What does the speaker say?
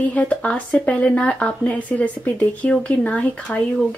है। तो आज से पहले ना आपने ऐसी रेसिपी देखी होगी ना ही खाई होगी।